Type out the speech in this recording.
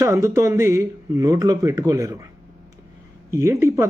అందుతోంది, నోట్లో పెట్టుకోలేరు. ఏంటి?